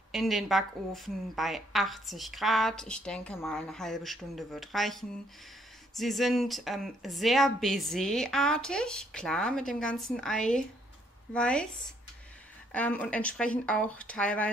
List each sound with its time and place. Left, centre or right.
0.1 s a woman's voice: centre
12.7 s a woman's voice: centre